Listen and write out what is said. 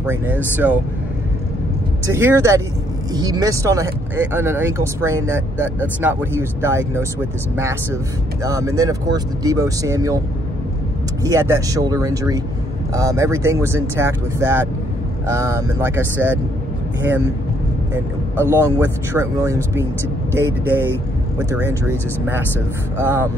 Sprain is. So to hear that he missed on an ankle sprain, that's not what he was diagnosed with, is massive. And then, of course, the Deebo Samuel, he had that shoulder injury. Everything was intact with that. And like I said, him and along with Trent Williams being day-to-day with their injuries is massive.